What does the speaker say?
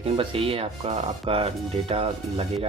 लेकिन बस यही है, आपका डेटा लगेगा।